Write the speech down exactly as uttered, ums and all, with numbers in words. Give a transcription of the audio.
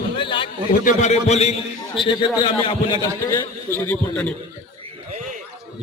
হতে পারে বোলিং, সেক্ষেত্রে আমি আপনার কাছ থেকে সেই রিপোর্টটা নিব।